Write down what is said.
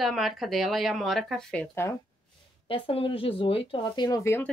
Da marca dela é Amora Café, tá? Peça número 18, ela tem 90